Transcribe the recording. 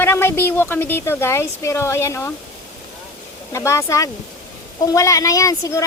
Parang may biwo kami dito, guys, pero ayan oh. Nabasag. Kung wala na yan, siguro.